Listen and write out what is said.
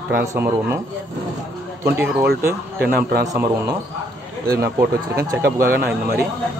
Transformer ஒன்றும், 24 volt 10 amp transformer ஒன்றும் இது நான் போட்டு வச்சுருக்கேன். செக்கப்புக்காக நான் இந்த மாதிரி.